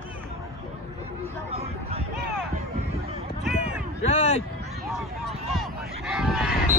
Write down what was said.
Drag.